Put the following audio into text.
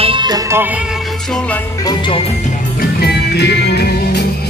ទាំងអង្គស្រឡាញ់បងចង់ទេអូ។